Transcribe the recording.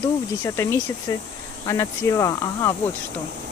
В 10 месяце она цвела. Ага, вот что.